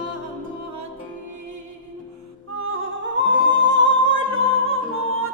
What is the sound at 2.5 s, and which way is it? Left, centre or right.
Music, right.